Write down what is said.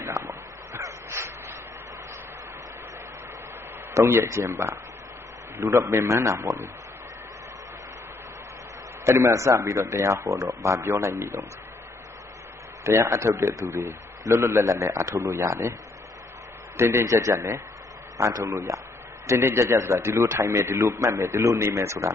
တာပေါ့။ ၃ရက်ကျင်းပ လူတော့ပင်ပန်းတာပေါ့လေ။ အဲ့ဒီမှာစပြီးတော့တရားဟောတော့ ဗာပြောလိုက်မိတော့ တရားအထုတ်တဲ့သူတွေ လွတ်လွတ်လပ်လပ်နဲ့အထုတ်လို့ရတယ်၊ တင်းတင်းကြပ်ကြပ်လည်းအထုတ်လို့ရ။ တင်းတင်းကြပ်ကြပ်ဆိုတာ ဒီလိုထိုင်မယ် ဒီလိုမှတ်မယ် ဒီလိုနေမယ်ဆိုတာ။